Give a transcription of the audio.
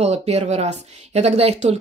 Первый раз. Я тогда их только